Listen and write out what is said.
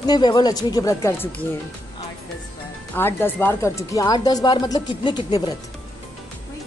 कितने वैभव लक्ष्मी के व्रत कर चुकी हैं? 8-10 बार। 8-10 बार कर चुकी हैं। 8-10 बार मतलब कितने कितने व्रत? कोई।